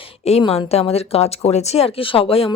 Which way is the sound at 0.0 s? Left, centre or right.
Centre.